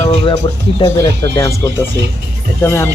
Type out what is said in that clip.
আবার কি টাইপের একটা ড্যান্স করতেছে, একদমই।